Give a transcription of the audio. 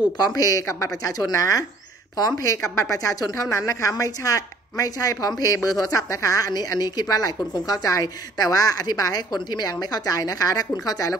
พร้อมเพย์กับบัตรประชาชนนะ พร้อมเพย์กับบัตรประชาชนเท่านั้นนะคะ ไม่ใช่พร้อมเพย์เบอร์โทรศัพท์นะคะ อันนี้คิดว่าหลายคนคงเข้าใจ แต่ว่าอธิบายให้คนที่ยังไม่เข้าใจนะคะ ถ้าคุณเข้าใจแล้ว